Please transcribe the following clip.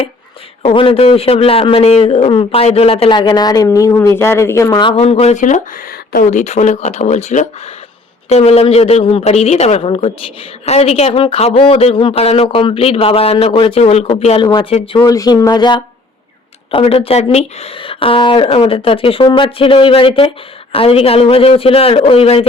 ওখানে তো ওইসব মানে পায়ে দোলাতে লাগে না, আর এমনি ঘুমিয়ে যায়। আর এদিকে মা ফোন করেছিল, তা উদিত ফোনে কথা বলছিল, তাই বললাম যে ওদের ঘুম পাড়িয়ে দিই তারপর ফোন করছি। আর এদিকে এখন খাবো, ওদের ঘুম পাড়ানো কমপ্লিট। বাবা রান্না করেছে ওলকপি আলু মাছের ঝোল, শিম ভাজা, টমেটোর চাটনি। আর আমাদের তো আজকে সোমবার ছিল ওই বাড়িতে। আর এদিকে আলু ভাজাও ছিল। আর ওই বাড়িতে।